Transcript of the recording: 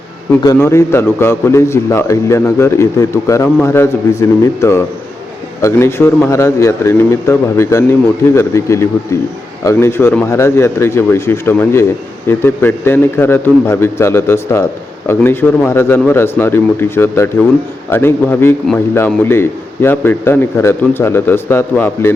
गणोरे, तालुका अकोले, जिल्हा अहिल्यानगर येथे तुकाराम महाराज बीजनिमित्त अग्नेश्वर महाराज यात्रेनिमित्त भाविकांनी मोठी गर्दी केली होती. अग्नेश्वर महाराज यात्रेचे वैशिष्ट्य म्हणजे येथे पेटत्या निखाऱ्यातून भाविक चालत असतात. अग्नेश्वर महाराजांवर असणारी मोठी श्रद्धा ठेवून अनेक भाविक, महिला, मुले या पेटता निखाऱ्यातून चालत असतात व आपले.